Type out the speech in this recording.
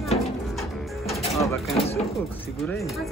Ó, vai cair no seu coco, segura aí.